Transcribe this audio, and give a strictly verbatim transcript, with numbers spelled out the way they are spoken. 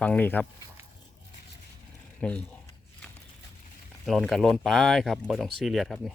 ฝั่งนี้ครับ นี่ ลนกับลนไปครับบ่ต้องซีเรียสครับนี่